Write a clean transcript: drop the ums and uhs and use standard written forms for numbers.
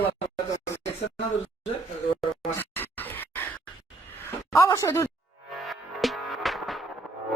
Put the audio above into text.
অবশ্যই।